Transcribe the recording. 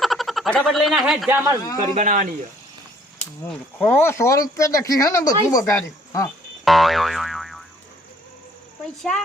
ફટાફટ લઈને હેડ જા, મારે કઢી બનાવવાની છે. મૂર્ખો, 100 રૂપિયા દખી હે ને બધું બગાડ્યું. હા. પૈસા.